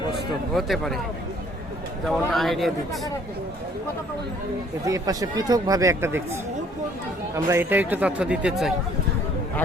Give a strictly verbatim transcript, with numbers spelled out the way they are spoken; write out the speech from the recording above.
গোস্ত হতে পারে, যেমন আইডিয়া দিচ্ছি। এদিকে পাশে পৃথকভাবে একটা দেখছি, আমরা এটা একটু তথ্য দিতে চাই।